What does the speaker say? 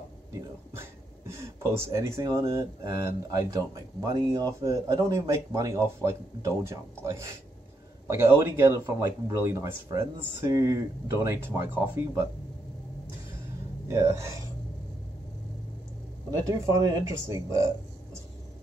You know, post anything on it, and I don't make money off it. I don't even make money off like Dojunk. Like I only get it from like really nice friends who donate to my coffee, but yeah. But I do find it interesting that